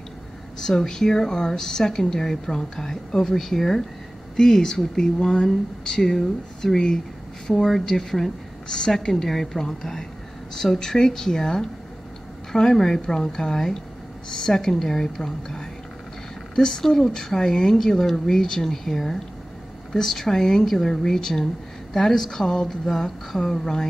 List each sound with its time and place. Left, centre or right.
0.6 s a woman's voice: centre